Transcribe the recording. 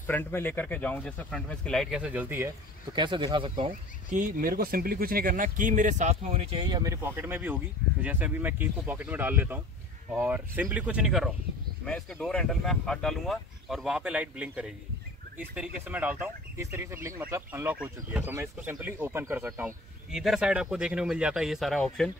Front में लेकर के जाऊँ, जैसे फ्रंट में इसकी लाइट कैसे जलती है तो कैसे दिखा सकता हूँ कि मेरे को सिंपली कुछ नहीं करना, की मेरे साथ में होनी चाहिए या मेरे पॉकेट में भी होगी। तो जैसे अभी मैं की को पॉकेट में डाल लेता हूँ और सिंपली कुछ नहीं कर रहा हूँ, मैं इसके डोर हैंडल में हाथ डालूंगा और वहाँ पे लाइट ब्लिंक करेगी। तो इस तरीके से मैं डालता हूँ, इस तरीके से ब्लिंक मतलब अनलॉक हो चुकी है, तो मैं इसको सिंपली ओपन कर सकता हूँ। इधर साइड आपको देखने को मिल जाता है ये सारा ऑप्शन।